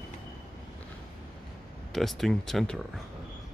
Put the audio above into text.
Testing center.